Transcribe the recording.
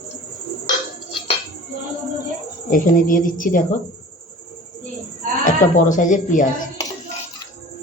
এখানে দিয়ে দিচ্ছি দেখো একটা বড় সাইজের পেঁয়াজ।